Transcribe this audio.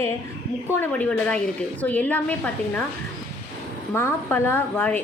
முக்கோண வடிவில் தான் இருக்குது. ஸோ எல்லாமே பார்த்திங்கன்னா மா, பலா, வாழை.